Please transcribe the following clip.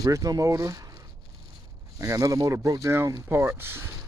Original motor. I got another motor broke down parts.